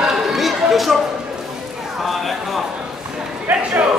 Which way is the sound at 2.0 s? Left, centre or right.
Centre.